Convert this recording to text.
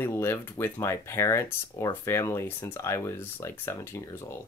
Lived with my parents or family since I was like 17 years old.